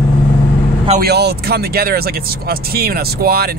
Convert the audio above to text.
How we all come together as like a team and a squad and